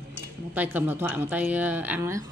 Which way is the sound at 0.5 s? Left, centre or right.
Centre.